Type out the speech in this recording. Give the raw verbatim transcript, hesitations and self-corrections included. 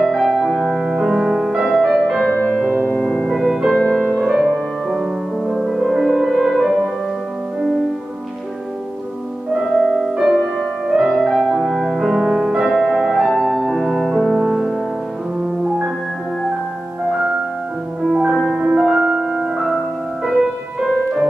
(no speech)